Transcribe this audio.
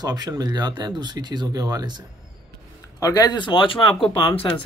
Option मिल जाते हैं दूसरी चीज़ों के हवाले से। और गाइस इस वॉच में आपको पाम सेंसर।